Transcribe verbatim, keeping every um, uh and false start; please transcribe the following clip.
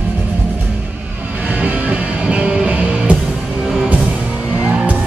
(no speech)